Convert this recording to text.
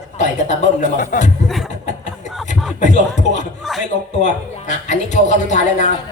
ต่อยกับตาเบิ้มแล้วมั้ง ไม่ลงตัว ไม่ลงตัว อ่ะอันนี้โชว์คำสุดท้ายแล้วนะ